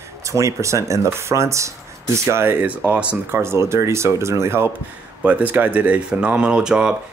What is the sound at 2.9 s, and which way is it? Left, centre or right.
Speech, centre.